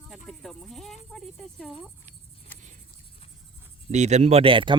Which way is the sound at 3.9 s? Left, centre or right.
Right.